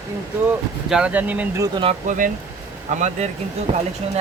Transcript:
কিন্তু যারা যা নেবেন দ্রুত নক করবেন। আমাদের কিন্তু কালেকশন।